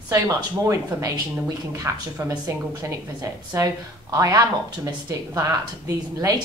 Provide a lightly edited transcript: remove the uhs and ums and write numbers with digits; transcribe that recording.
So much more information than we can capture from a single clinic visit. So I am optimistic that these latest